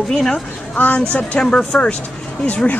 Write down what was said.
Covina on September 1st. He's really